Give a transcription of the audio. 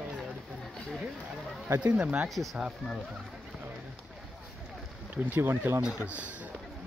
I think the max is half marathon. 21 kilometers.